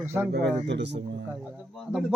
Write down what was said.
बघायचं थोडंसं मग. आता.